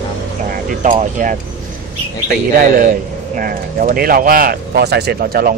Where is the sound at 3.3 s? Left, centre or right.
Right.